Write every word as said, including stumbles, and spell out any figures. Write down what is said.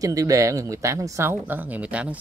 Trên tiêu đề ngày mười tám tháng sáu đó, ngày mười tám tháng.